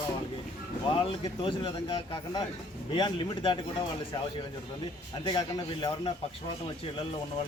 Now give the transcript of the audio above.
వాళ్ళకి తోచిన విధంగా కాకుండా బియాండ్ లిమిట్ దాటి కూడా వాళ్ళు సేవ చేయడం జరుగుతుంది. అంతేకాకుండా వీళ్ళు ఎవరైనా పక్షవాతం వచ్చి ఇళ్లలో ఉన్న వాళ్ళు.